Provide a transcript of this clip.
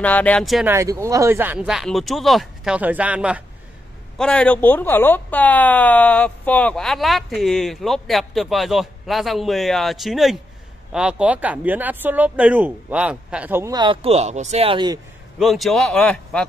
Đèn trên này thì cũng có hơi dạn dạn một chút rồi, theo thời gian mà. Con này được 4 quả lốp Ford của Atlas thì lốp đẹp tuyệt vời rồi, la răng 19 inch, có cảm biến áp suất lốp đầy đủ. Vâng, hệ thống cửa của xe thì gương chiếu hậu đây và.